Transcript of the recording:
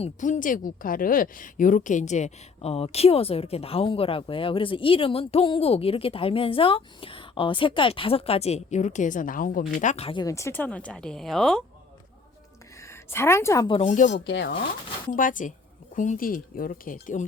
분재국화를 요렇게 이제 키워서 이렇게 나온 거라고 해요. 그래서 이름은 동국 이렇게 달면서 색깔 5가지 이렇게 해서 나온 겁니다. 가격은 7,000원짜리예요. 사랑초 한번 옮겨 볼게요. 통바지, 궁디 요렇게.